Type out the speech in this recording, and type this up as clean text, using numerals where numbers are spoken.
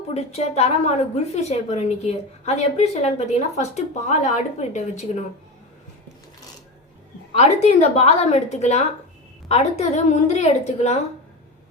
பிடிச்ச தரமான குல்ஃபி செய்ய போகிறோம் இன்னைக்கு. அது எப்படி செய்யலாம்னு பார்த்தீங்கன்னா, ஃபஸ்ட்டு பாலை அடுப்புகிட்ட வச்சுக்கணும். அடுத்து இந்த பாதாம் எடுத்துக்கலாம். அடுத்தது முந்திரி எடுத்துக்கலாம்.